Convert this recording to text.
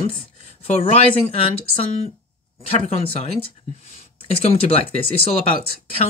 For rising and sun Capricorn signs, it's going to be like this. It's all about